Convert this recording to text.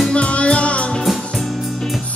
My eyes.